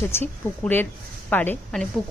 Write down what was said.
এসেছি পুকুরের পাড়ে, মানে পুকুর।